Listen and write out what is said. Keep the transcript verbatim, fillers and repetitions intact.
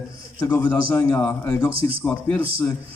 Tego wydarzenia e, Goksir Skład Pierwszy.